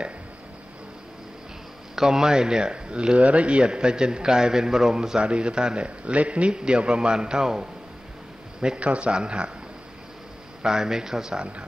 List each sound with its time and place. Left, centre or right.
2.0 s speech: centre
10.6 s speech: centre